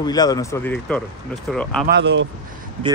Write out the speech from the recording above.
Jubilado, nuestro director, nuestro amado.